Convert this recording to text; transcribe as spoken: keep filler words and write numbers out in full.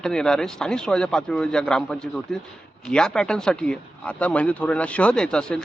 येणार आहे. स्थानिक स्वराज्य पातळीवर ज्या ग्रामपंचायत होतील या पॅटर्नसाठी आता महेंद्र थोरेंना शह द्यायचा असेल.